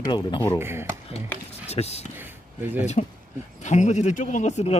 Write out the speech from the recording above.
그래 나보러. 진짜 씨. 근데 이제 단무지를 조그만 거 쓰라.